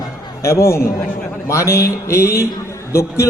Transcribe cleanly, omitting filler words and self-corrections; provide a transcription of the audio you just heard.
এবং মানে এই দক্ষিণ।